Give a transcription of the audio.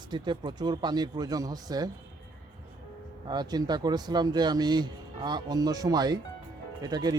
গাছটিতে প্রচুর পানির প্রয়োজন হচ্ছে। চিন্তা করেছিলাম যে আমি অন্য সময় এটাকে।